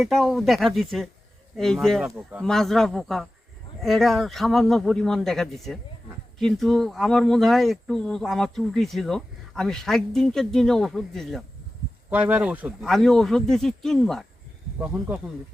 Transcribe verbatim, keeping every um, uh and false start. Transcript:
এটাও দেখা দিছে, এই যে মাজরা পোকা। মাজরা পোকা, এটা সামান্য পরিমাণ দেখা দিছে। হ্যাঁ। কিন্তু আমার মনে হয় একটু আমার ত্রুটি ছিল, আমি ষাট দিনকে দিনে ওষুধ দিলাম। কয়বার ওষুধ দিয়েছেন? আমি ওষুধ দিয়েছি তিনবার। কখন কখন দিয়েছেন?